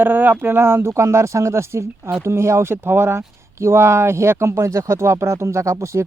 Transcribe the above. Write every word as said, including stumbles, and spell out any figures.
तर आपल्याला दुकानदार सांगत असतील, अ, तुम्ही हे औषध फवारा किंवा ह्या कंपनीचं खत वापरा, तुमचा कापूस एक.